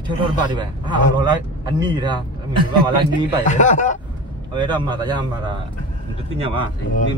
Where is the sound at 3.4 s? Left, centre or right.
Left.